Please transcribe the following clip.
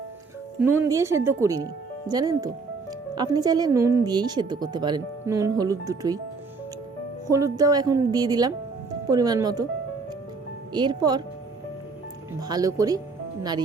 নুন দিয়ে সেদ্ধ করিনি, জানেন তো। আপনি চাইলে নুন দিয়েই সেদ্ধ করতে পারেন, নুন হলুদ দুটোই। হলুদটাও এখন দিয়ে দিলাম পরিমাণ মতো। এরপর ভালো করে নাড়িয়ে।